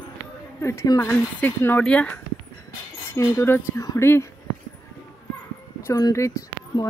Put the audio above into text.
ଏଠି ମାନସିକ ନଡ଼ିଆ, ସିନ୍ଦୁର, ଚୁଡ଼ି, ଚୁନରି।